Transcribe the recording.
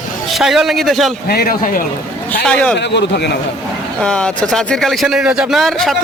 শাহিওয়াল নাকি দেশাল? হ্যাঁ, এটাও সাহিওয়াল ভাই। শাহিওয়াল। গরু থাকে না ভাই। আচ্ছা, আজকের কালেকশন এটা হচ্ছে আপনার 7।